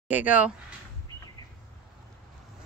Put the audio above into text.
Okay, go.